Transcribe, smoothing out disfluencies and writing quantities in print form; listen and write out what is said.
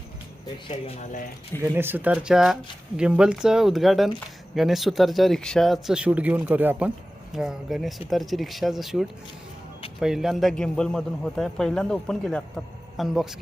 रिक्षा घेऊन आलाय. गणेश सुतारच्या गिंबलचं उद्घाटन गणेश सुतारच्या रिक्षाचं शूट घेऊन करूया आपण. गणेश सुतारची रिक्षाचं शूट पहिल्यांदा गिंबलमधून होत आहे. पहिल्यांदा ओपन केले, आत्ता अनबॉक्स.